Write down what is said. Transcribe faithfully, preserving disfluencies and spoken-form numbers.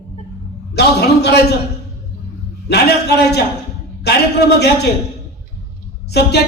गाव झाडून काढायचं, नाल्याच काढायच्या, कार्यक्रम घ्यायचे. सत्याच्या.